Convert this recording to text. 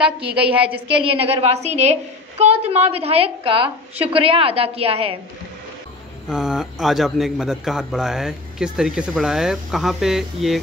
की गई है, जिसके लिए नगरवासी ने कोतमा विधायक का शुक्रिया अदा किया है। आज आपने एक मदद का हाथ बढ़ाया है, किस तरीके से बढ़ाया है, कहाँ पे ये